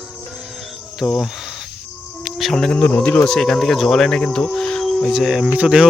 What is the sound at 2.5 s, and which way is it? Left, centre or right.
Speech, centre.